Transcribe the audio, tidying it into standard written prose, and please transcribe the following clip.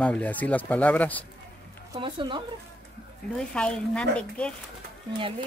Así las palabras. ¿Cómo es su nombre? Luisa Hernández Guerra. Doña Luisa.